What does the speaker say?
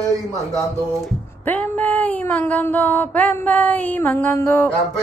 Y mangando. Pembe y mangando, pembe y mangando.